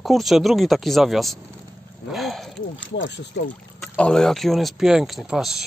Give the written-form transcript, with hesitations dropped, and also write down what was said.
Kurczę, drugi taki zawias. No, masz się stał. Ale jaki on jest piękny, patrzcie.